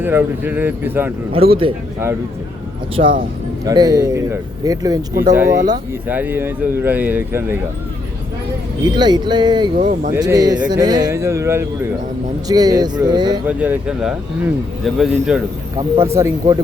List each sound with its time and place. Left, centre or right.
0.0 s speech: centre
1.3 s speech: right
3.6 s speech: centre
8.9 s speech: centre
13.5 s speech: centre